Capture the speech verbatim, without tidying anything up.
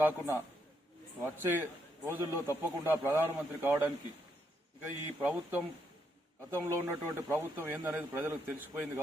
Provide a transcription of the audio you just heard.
కాకుండా వచ్చే రోజుల్లో తప్పకుండా ప్రధానమంత్రి కావడానికి ఇక ఈ ప్రభుత్వం, గతంలో ఉన్నటువంటి ప్రభుత్వం ఏందనేది ప్రజలకు తెలిసిపోయింది.